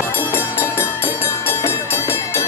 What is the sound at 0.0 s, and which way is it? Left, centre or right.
Music, left.